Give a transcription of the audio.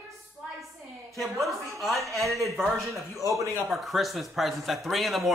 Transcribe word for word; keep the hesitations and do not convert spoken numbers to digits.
Splicing. Kim, what is the unedited version of you opening up our Christmas presents at three in the morning?